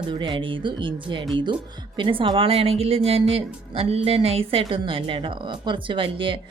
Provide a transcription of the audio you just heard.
അതുകൂടി ആഡ് ചെയ്തു, ഇഞ്ചി ആഡ് ചെയ്തു. പിന്നെ സവാളയാണെങ്കിൽ ഞാൻ നല്ല നൈസായിട്ടൊന്നും അല്ല കേട്ടോ, കുറച്ച് വലിയ